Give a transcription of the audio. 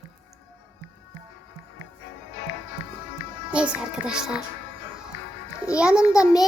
Neyse arkadaşlar. Yanımda M.